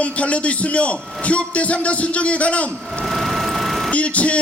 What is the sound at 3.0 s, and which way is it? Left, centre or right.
Vehicle, centre.